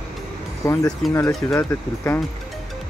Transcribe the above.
Con destino a la ciudad de Tulcán.